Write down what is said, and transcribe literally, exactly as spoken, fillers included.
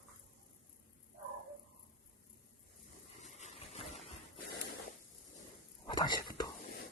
화장실부터.